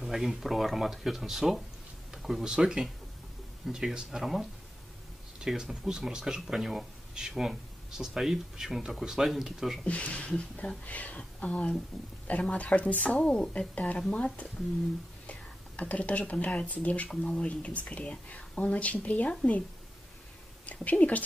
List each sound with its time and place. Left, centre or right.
0.0 s speech: centre
9.8 s speech: left
11.9 s speech: centre
12.3 s speech: left
13.2 s speech: centre
17.1 s speech: centre
20.6 s speech: left